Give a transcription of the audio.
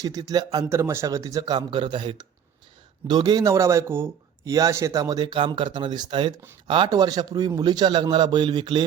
शेतीतल्या आंतरमशागतीचं काम करत आहेत. दोघेही नवरा बायको या शेतामध्ये काम करताना दिसत आहेत. 8 वर्षापूर्वी मुलीच्या लग्नाला बैल विकले.